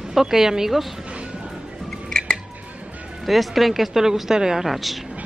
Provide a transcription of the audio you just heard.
Ok, amigos. ¿Ustedes creen que esto le gustaría a Rach?